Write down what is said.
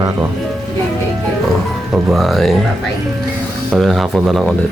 Ako. Oh, bye-bye. Bye-bye. Mamayang hapon na lang ulit.